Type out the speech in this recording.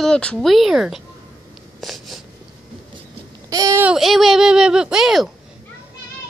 Looks weird. Ew, ew, ew, ew, ew, ew.